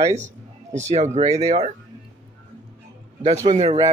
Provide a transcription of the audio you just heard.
Eyes. You see how gray they are? That's when they're rabid.